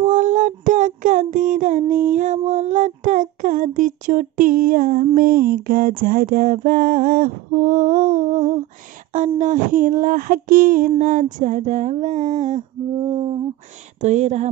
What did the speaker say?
वाला टका दी रानिया वाला टका दी चोटिया में गजरवा हो, नहीं लागी नजरवा हो। तो ये रहा।